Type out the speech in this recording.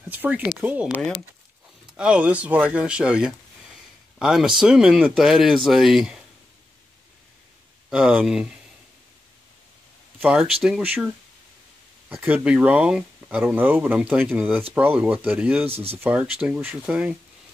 It's freaking cool, man. Oh, this is what I'm going to show you. I'm assuming that that is a fire extinguisher. I could be wrong. I don't know, but I'm thinking that that's probably what that is, is a fire extinguisher thing.